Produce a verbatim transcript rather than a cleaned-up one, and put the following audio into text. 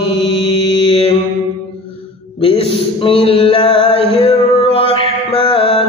বিসমিল্লাহির রহমানির।